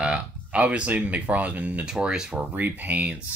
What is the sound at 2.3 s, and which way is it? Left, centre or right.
Speech, right.